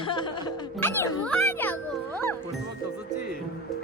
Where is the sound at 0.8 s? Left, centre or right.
Centre.